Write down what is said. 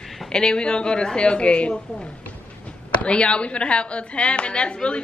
And then we gonna go to tailgate. And y'all, we finna have a time, and that's really